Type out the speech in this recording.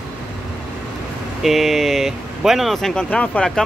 Bueno, nos encontramos por acá.